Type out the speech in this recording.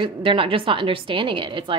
They're not just not understanding it. It's